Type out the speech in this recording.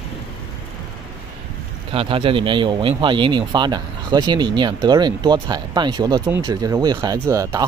看它这里面有文化引领发展，核心理念德润多彩，办学的宗旨就是为孩子打。